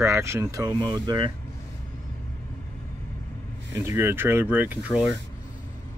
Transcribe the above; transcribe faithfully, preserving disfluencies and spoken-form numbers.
Traction tow mode there. Integrated trailer brake controller.